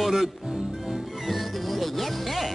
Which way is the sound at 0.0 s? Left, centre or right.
Centre.